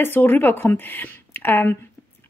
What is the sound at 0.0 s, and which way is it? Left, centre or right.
A woman's voice, left.